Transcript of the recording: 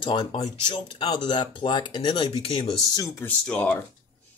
Time I jumped out of that plaque and then I became a superstar.